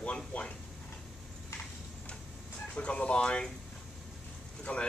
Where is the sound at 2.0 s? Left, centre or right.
Left.